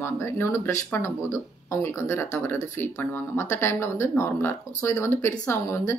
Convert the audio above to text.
இன்னொன்று ப்ரஷ் பண்ணும்போது அவங்களுக்கு வந்து ரத்தம் வர்றது ஃபீல் பண்ணுவாங்க. மற்ற டைமில் வந்து நார்மலாக இருக்கும். ஸோ இது வந்து பெருசாக அவங்க வந்து